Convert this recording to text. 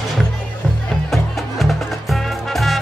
(no speech)